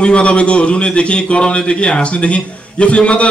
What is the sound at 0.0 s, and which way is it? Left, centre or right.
A man's voice, left.